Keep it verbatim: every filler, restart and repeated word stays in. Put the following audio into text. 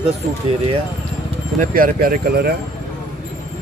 दस सूट दे रहे हैं, इतने प्यारे प्यारे कलर है।